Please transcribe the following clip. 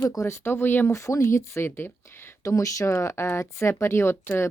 Використовуємо фунгіциди, тому що це період.